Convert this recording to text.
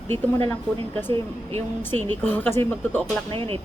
Dito mo na lang kunin kasi yung sine ko kasi magto 2 o'clock na yun eh.